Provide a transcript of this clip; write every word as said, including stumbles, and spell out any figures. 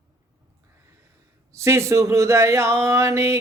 శిశు హృదయానికి.